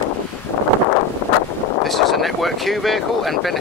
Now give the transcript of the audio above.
This is a Network Q vehicle and